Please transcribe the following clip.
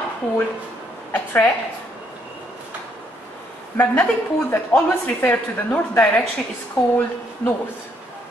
Pole attract. Magnetic pole that always refer to the north direction is called north.